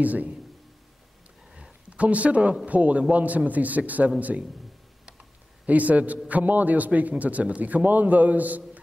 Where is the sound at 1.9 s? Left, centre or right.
Right.